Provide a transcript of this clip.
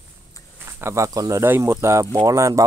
Và còn ở đây một bó lan báo.